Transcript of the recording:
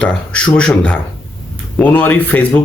শুভ সন্ধ্যা। মনোয়ারি Facebook.